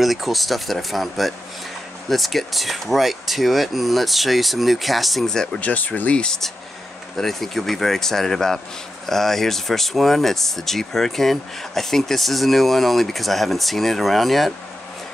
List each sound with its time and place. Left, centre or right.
0.0 s speech: centre
5.6 s speech: left
7.2 s speech: centre